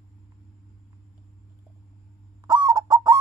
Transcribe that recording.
(no speech)